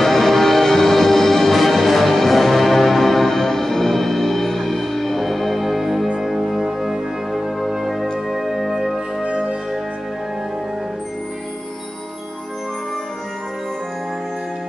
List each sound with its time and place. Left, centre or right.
0.0 s music: centre
9.2 s music: right